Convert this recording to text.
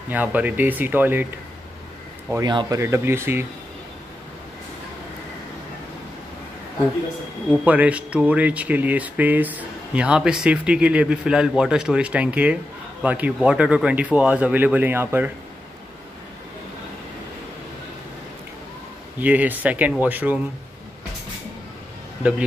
यहाँ पर है देसी टॉयलेट और यहाँ पर है WC। ऊपर है स्टोरेज के लिए स्पेस। यहाँ पे सेफ्टी के लिए अभी फ़िलहाल water storage tank है, बाकी वाटर तो 24 आवर्स अवेलेबल है यहाँ पर। ये है second washroom,